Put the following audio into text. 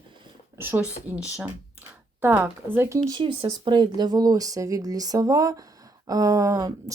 Щось інше. Так, закінчився спрей для волосся від Лісова.